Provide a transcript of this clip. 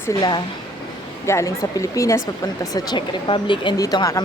Sila galing sa Pilipinas papunta sa Czech Republic and dito nga kami.